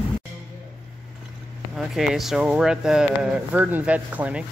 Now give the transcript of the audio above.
Okay, so we're at the Virden Vet Clinic.